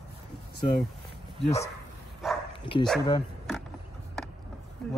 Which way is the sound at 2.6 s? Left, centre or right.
Centre.